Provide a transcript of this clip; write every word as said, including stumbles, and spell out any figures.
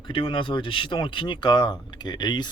그리고 나서 이제 시동을 키니까 이렇게.